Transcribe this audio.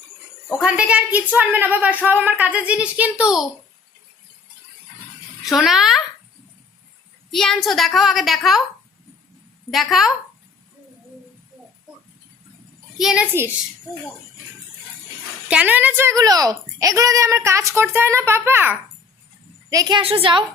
ওখান থেকে আর কিচ্ছু আনবে না বাবা, সব আমার কাজের জিনিস কিন্তু। সোনা, কি আনছো দেখাও আগে, দেখাও দেখাও কি এনেছিস? কেন এনেছো এগুলো? এগুলো দিয়ে আমার কাজ করতে হয় না পাপা, রেখে আসো যাও।